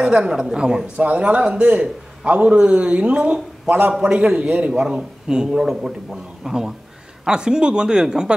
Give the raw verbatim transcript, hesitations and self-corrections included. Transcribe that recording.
தான் நடந்திருக்கு. ஸோ அதனால வந்து அவர் இன்னும் பல படிகள் ஏறி வரணும், உங்களோட போட்டி போடணும். ஆமாம். ஆனால் சிம்புக்கு வந்து கம்பேர்.